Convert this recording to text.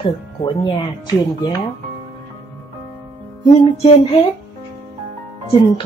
Thực của nhà truyền giáo. Nhưng trên hết, trình.